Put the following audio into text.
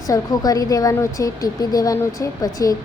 સરખો કરી દેવાનો છે, ટીપી દેવાનો છે. પછી એક